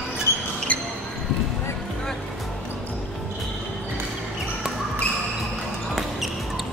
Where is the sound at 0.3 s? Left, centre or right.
Left.